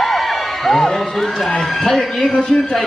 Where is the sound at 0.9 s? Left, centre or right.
Centre.